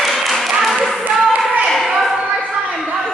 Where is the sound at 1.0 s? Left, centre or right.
Right.